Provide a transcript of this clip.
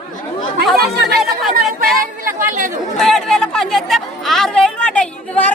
13,000 పని చేస్తే, 37,000 పని చేస్తే 6,000 పడ్డాయి. ఇది వరకు.